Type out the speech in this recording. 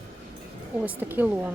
Ось такі.